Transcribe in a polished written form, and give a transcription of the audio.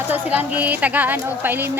Ato silang gitagaan og pailim.